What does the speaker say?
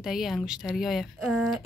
دیگه انگشتری های.